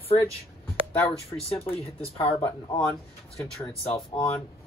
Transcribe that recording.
Fridge. That works pretty simple. You hit this power button on, it's going to turn itself on.